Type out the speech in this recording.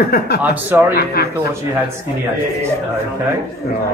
I'm sorry if you thought you had skinny ankles, okay?